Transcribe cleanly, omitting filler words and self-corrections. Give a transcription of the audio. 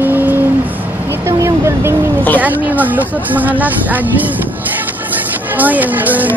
Itong yung building ni Miss. Diyan mi maglusot mga loves, agi. Oy, ang